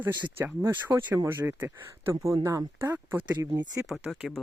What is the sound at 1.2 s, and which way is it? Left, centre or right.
Speech, right.